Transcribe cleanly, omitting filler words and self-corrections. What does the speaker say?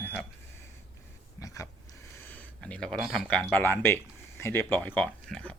นะครับ อันนี้เราก็ต้องทำการ balance เบรกให้เรียบร้อยก่อนนะครับ